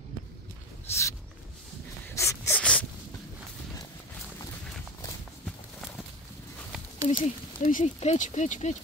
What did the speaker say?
Let me see. Let me see. Pitch, pitch, pitch.